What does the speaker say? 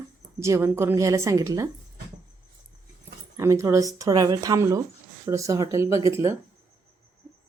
जेवण करून घ्यायला सांगितलं. आम्ही थोडा वेळ थांबलो, थोडंसं हॉटेल बघितलं.